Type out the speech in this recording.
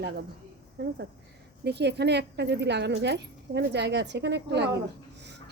লাগাবো, জানো তো। দেখি এখানে একটা যদি লাগানো যায়, এখানে জায়গা আছে, এখানে একটা লাগিয়ে দিই।